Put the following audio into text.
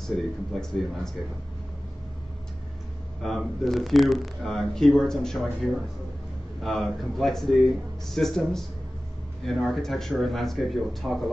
City, Complexity and Landscape. There's a few keywords I'm showing here. Complexity, systems. In architecture and landscape, you'll talk a lot.